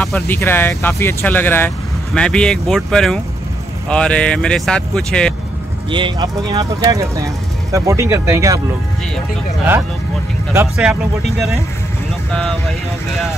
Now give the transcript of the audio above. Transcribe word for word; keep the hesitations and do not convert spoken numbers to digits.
पर दिख रहा है, काफ़ी अच्छा लग रहा है। मैं भी एक बोट पर हूँ और मेरे साथ कुछ है। ये आप लोग यहाँ पर क्या करते हैं सर? बोटिंग करते हैं क्या आप लोग? जी, बोटिंग कर हाँ? लोग बोटिंग। कब से आप लोग बोटिंग कर रहे हैं? हम लोग का वही हो गया।